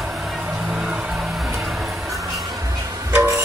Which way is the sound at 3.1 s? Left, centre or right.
Right.